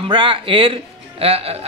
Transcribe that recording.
আমরা এর